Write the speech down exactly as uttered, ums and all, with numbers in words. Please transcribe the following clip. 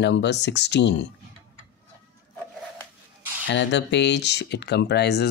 Number sixteen. Another page, it comprises.